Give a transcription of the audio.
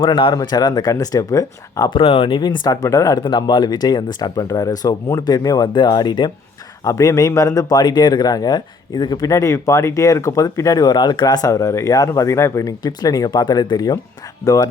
குமரன் ஆரம்பித்தார் அந்த கண்ணு ஸ்டெப்பு. அப்புறம் நிவின் ஸ்டார்ட் பண்ணுறாரு. அடுத்து நம்ம ஆள் விஜய் வந்து ஸ்டார்ட் பண்ணுறாரு. ஸோ 3 பேருமே வந்து ஆடிட்டு அப்படியே மெய் மறந்து பாடிட்டே இருக்கிறாங்க. இதுக்கு பின்னாடி பாடிட்டே இருக்கப்போது பின்னாடி ஒரு ஆள் கிராஸ் ஆகுறாரு. யாருன்னு பார்த்தீங்கன்னா இப்போ நீங்கள் கிளிப்ஸில் நீங்கள் பார்த்தாலே தெரியும். இந்த.